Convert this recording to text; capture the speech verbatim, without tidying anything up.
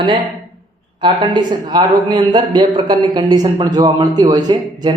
અને આ કન્ડિશન, આ રોગની અંદર બે પ્રકારની કન્ડિશન પણ જોવા મળતી હોય છે, જેને.